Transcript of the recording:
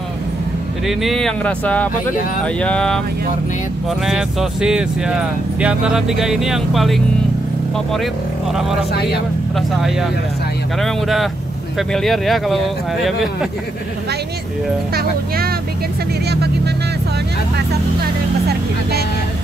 Jadi ini yang rasa apa tadi? Ayam, kornet, sosis ya. Di antara tiga ini yang paling favorit orang-orang beli apa? Rasa ayam ya. Rasa ayam. Karena memang udah familiar ya kalau ayam ya. Bapak ini tahunya bikin sendiri apa gimana? Soalnya di pasar tuh nggak ada yang besar gini kayaknya.